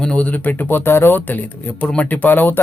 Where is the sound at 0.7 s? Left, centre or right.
Left.